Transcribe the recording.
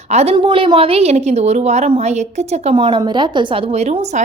அதன் மூலியமாகவே எனக்கு இந்த ஒரு வாரமாக எக்கச்சக்கமான மிராக்கல்ஸ், அது வெறும்.